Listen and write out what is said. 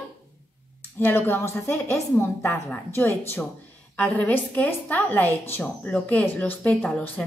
Ya lo que vamos a hacer es montarla. Yo he hecho al revés que esta, la he hecho lo que es los pétalos en